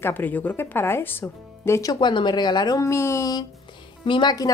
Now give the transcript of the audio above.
Pero yo creo que es para eso. De hecho, cuando me regalaron mi máquina